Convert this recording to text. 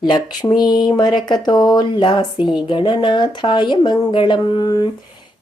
लक्ष्मीमरकतोल्लासी गणनाथाय मङ्गलम्।